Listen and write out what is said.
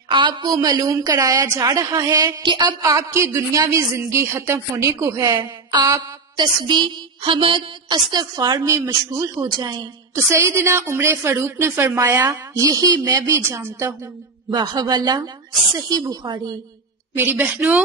आपको मालूम कराया जा रहा है कि अब आपकी दुनियावी जिंदगी खत्म होने को है, आप तस्बीह, हमद, इस्तिग़फ़ार में मशगूल हो जाएं। तो सैयदना उमर फ़ारूक ने फरमाया, यही मैं भी जानता हूँ। बाहवाला सही बुखारी। मेरी बहनों।